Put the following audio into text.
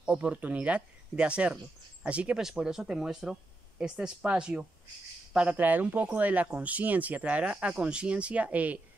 Oportunidad de hacerlo. Así que pues por eso te muestro este espacio para traer un poco de la conciencia, traer a conciencia.